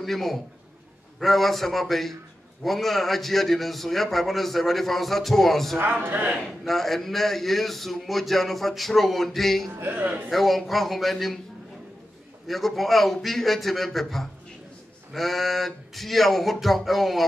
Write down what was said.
Nim o, berɛ a w'asɛm aba yi, wɔn a agye adi no nso, yɛn mpaebɔ no sɛ Awurade fa wo nsa to wɔn so. Na ɛnnɛ Yesu mogya no fa twerɛ wɔn din ɛwɔ nkwa nhoma anim. Nyankopɔn a obi ntumi mpepa. Na dua wo ho dɔ ɛwɔ wɔn.